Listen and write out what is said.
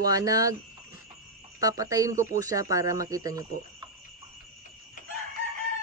Liwanag. Papatayin ko po siya para makita nyo po.